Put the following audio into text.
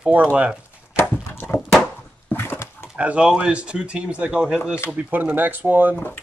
4 left. As always, 2 teams that go hitless will be put in the next one.